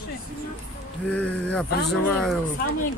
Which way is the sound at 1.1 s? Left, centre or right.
Centre.